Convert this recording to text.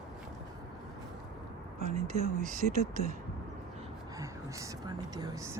পানি দেওয়া হয়েছে এটাতে? হ্যাঁ হয়েছে, পানি দেওয়া হয়েছে।